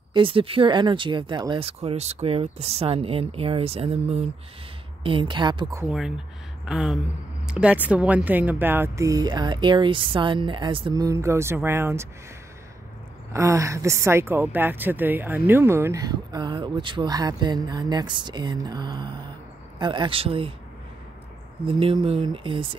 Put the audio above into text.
Is the pure energy of that last quarter square with the sun in Aries and the moon in Capricorn. That's the one thing about the Aries sun as the moon goes around the cycle back to the new moon, which will happen next in, actually, the new moon is